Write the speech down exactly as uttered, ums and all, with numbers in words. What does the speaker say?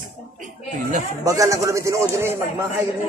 Bagal lang ko labi tinuod dinhi magmahay.